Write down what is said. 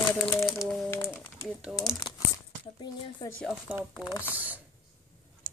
Neru gitu. Tapi ini versi octopus.